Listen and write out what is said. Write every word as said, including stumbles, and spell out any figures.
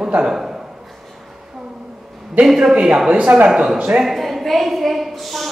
Apúntalo. ¿Dentro qué irá? Podéis hablar todos, ¿eh? B y C.